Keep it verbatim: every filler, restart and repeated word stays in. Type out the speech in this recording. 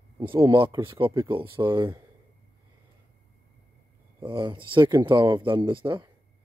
It's all microscopical, so uh, it's the second time I've done this now.